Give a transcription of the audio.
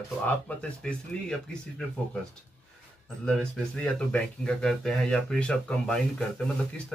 तो आप मतलब स्पेशली आप किस चीज़ पे फोकस्ड, मतलब स्पेशली या तो बैंकिंग का करते हैं या फिर सब कंबाइन करते हैं, मतलब किस तरह?